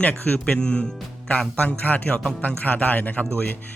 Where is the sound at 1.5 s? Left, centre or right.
Left.